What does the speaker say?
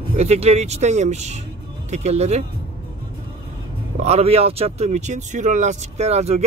Ötekileri içten yemiş tekerleri. Arabayı alçalttığım için sürün lastikler also.